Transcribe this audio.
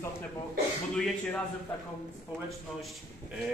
Istotne, bo budujecie razem taką społeczność.